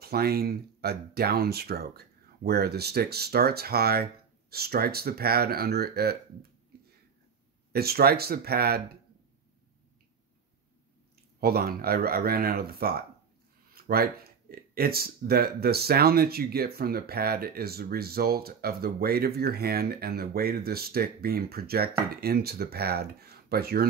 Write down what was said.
Playing a downstroke where the stick starts high, strikes the pad under it. It strikes the pad. Hold on, I ran out of the thought, right? It's the sound that you get from the pad is the result of the weight of your hand and the weight of the stick being projected into the pad, but you're